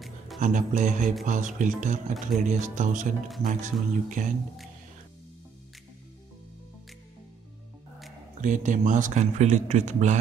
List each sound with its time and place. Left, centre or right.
0.4 s speech: right
8.4 s speech: right